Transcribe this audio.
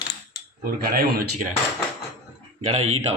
ஒரு கடாய் ஒன்று வச்சுக்கிறேன். கடாய் ஹீட்.